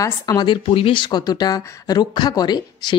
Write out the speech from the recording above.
গাছ আমাদের পরিবেশ কতটা রক্ষা করে সেই।